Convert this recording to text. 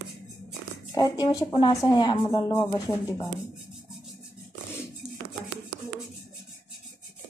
Kahit di mo siya punasan, hayaan mo lang lumabas yung libag. Kapatid ko.